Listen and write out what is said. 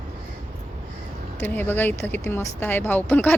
तर हे बघा, इथं किती मस्त आहे. भाऊ पण का.